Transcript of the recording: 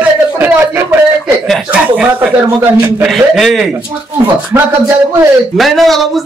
Kuri radiyo Umurenge. Umva, murakabyara mugahinduriye. Umva, murakabyara muhetse. Nari narababuze.